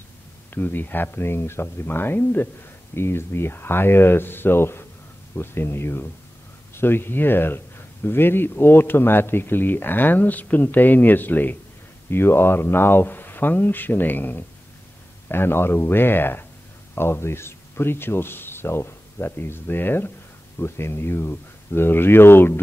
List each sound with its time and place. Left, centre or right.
0.6 s speech: left